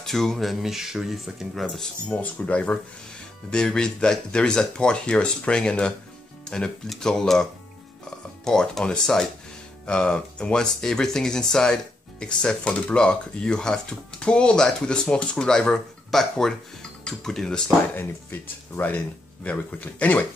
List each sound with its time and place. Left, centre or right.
0.0 s speech: centre
2.1 s speech: left
3.4 s speech: centre
8.5 s speech: centre
12.6 s speech: left
12.9 s speech: centre
17.9 s speech: left